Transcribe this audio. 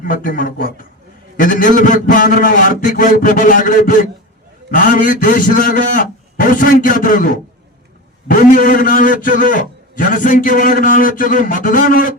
ಆತ್ಮಹತ್ಯೆ ಮಾಡ್ಕೋತ. ಇದು ನಿಲ್ಬೇಕಪ್ಪ ಅಂದ್ರೆ ನಾವು ಆರ್ಥಿಕವಾಗಿ ಪ್ರಬಲ ಆಗ್ಲೇಬೇಕು. ನಾವ್ ಈ ದೇಶದಾಗ ಬಹುಸಂಖ್ಯಾತರದು, ಭೂಮಿ ಒಳಗೆ ನಾವ್ ಹೆಚ್ಚದು, ಜನಸಂಖ್ಯೆ ಒಳಗೆ ನಾವ್ ಹೆಚ್ಚದು, ಮತದಾನ ಒಳಗೆ.